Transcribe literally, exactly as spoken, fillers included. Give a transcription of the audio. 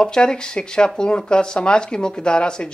औपचारिक शिक्षा पूर्ण कर समाज की मुख्य धारा से।